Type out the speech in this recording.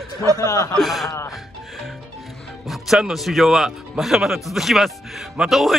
おっちゃんの修行はまだまだ続きます。またお会い。